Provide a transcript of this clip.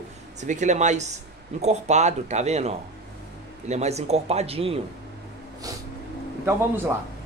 Você vê que ele é mais encorpado, tá vendo, ó? Ele é mais encorpadinho. Então vamos lá.